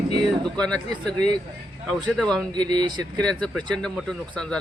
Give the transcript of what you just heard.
ती दुकानातली सगळी औषधं वाहून गेली. शेतकऱ्यांचं प्रचंड मोठं नुकसान झालं.